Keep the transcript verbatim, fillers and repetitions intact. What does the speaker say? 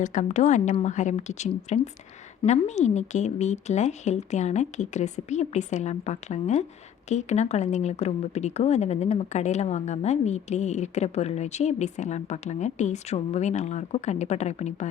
Welcome to Annam Aharam kitchen friends. நம்ம இன்றைக்கி வீட்டில் ஹெல்த்தியான கேக் ரெசிபி எப்படி செய்யலான்னு பார்க்கலாங்க. கேக்குனா குழந்தைங்களுக்கு ரொம்ப பிடிக்கும். அதை வந்து நம்ம கடையில் வாங்காமல் வீட்டிலேயே இருக்கிற பொருள் வச்சு எப்படி செய்யலான்னு பார்க்கலாங்க. டேஸ்ட் ரொம்பவே நல்லாயிருக்கும். கண்டிப்பாக ட்ரை பண்ணி பாருங்கள்.